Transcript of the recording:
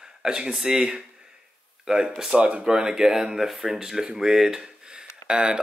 As you can see, like the sides have grown again, the fringe is looking weird, and